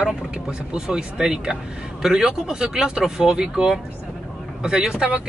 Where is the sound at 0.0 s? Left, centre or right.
Centre.